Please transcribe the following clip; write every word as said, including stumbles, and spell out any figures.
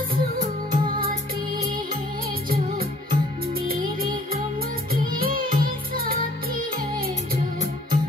आते हैं जो मेरे गम के साथी हैं जो।